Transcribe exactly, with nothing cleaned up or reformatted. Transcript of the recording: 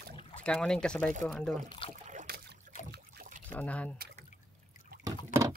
Si Kang Uning kasabay ko, andun. Sa unahan.